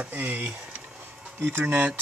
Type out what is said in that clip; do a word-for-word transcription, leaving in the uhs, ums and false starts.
A Ethernet.